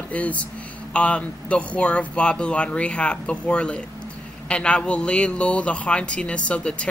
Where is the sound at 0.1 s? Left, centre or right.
Centre.